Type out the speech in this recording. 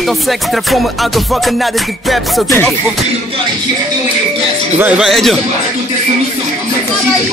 Não sexo, transforma água, vodka, nada de Pepsi. Vai, vai, Edio.